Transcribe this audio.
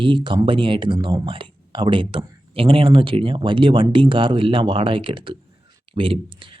കമ്പനിയായിട്ട് നിന്നവന്മാർ അവിടെ എത്തും. എങ്ങനെയാണെന്ന് വെച്ച് കഴിഞ്ഞാൽ വലിയ വണ്ടിയും കാറും എല്ലാം വാടകയ്ക്കെടുത്ത് വരും.